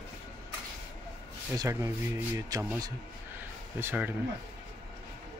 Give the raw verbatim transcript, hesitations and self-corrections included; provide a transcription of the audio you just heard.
इस साइड में भी है, ये चम्मच है इस साइड में।